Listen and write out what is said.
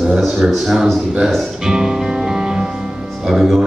That's where it sounds the best. So I've been going.